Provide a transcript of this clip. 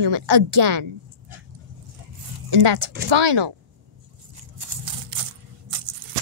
Human again. And that's final.